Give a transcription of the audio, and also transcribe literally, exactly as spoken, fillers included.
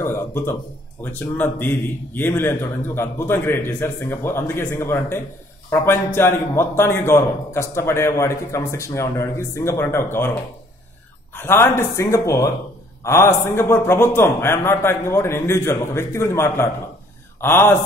ఒక అద్భుతం. ఒక చిన్న దీవి, ఏమి లేని చోట నుంచి ఒక అద్భుతం క్రియేట్ చేశారు సింగపూర్. అందుకే సింగపూర్ అంటే ప్రపంచానికి మొత్తానికి గౌరవం. కష్టపడేవాడికి, క్రమశిక్షణగా ఉండేవాడికి సింగపూర్ అంటే ఒక గౌరవం. అలాంటి సింగపూర్, ఆ సింగపూర్ ప్రభుత్వం, I'm not talking about an individual, ఒక వ్యక్తి గురించి మాట్లాడుతున్నాం. ఆ.